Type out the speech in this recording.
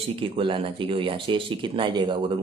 के इक्वल आना चाहिए। और यहाँ से AC कितना आ जाएगा?